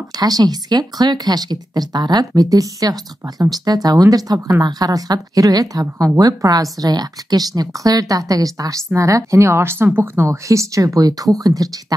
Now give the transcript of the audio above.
Cache-ийн хэсгээ clear cache гэдэг дээр дараад мэдээлэлээ устгах боломжтой. За, үүн дээр та бүхэнд анхааруулхад хэрвээ та бүхэн web browser-ын application-ыг clear data гэж дарснараа таны орсон бүх нөгөө history буюу түүхэн тэр чигтээ.